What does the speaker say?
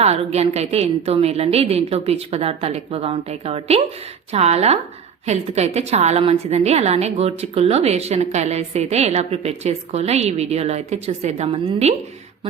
ఆరోగ్యానికి అయితే ఎంతో మేలండి. దీంట్లో పీచు పదార్థాలు ఎక్కువగా ఉంటాయి కాబట్టి చాలా హెల్త్కి అయితే చాలా మంచిదండి. అలానే గోరుచిక్కుల్లో వేరుశనగకాయలు వేసి అయితే ఎలా ప్రిపేర్ చేసుకోవాలో ఈ వీడియోలో అయితే చూసేద్దామండి.